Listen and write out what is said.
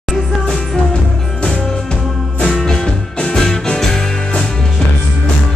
(no speech)